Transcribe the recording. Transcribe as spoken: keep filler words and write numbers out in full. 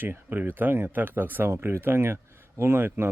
Привітання, так, так само привітання лунають на.